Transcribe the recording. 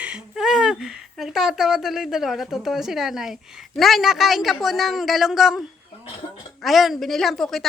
Nagtatawa tuloy doon. Oh. Natutuwa si nanay. Nay, nakain ka po ng galunggong. Ayun, binilhan po kita.